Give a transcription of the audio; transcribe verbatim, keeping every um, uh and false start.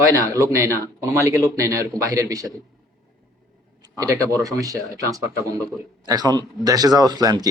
হয় না, লোক নেয় না, কোনো মালিকের লোক নেয় না এরকম বাহিরের বিষয়তে। এটা একটা বড় সমস্যা, ট্রান্সফারটা বন্ধ করে। এখন দেশে যাওয়ার প্ল্যান কি?